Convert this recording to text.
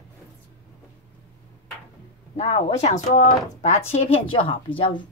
那我想说把它切片就好，比较。